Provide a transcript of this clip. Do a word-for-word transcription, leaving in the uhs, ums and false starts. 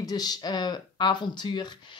Liefdesavontuur.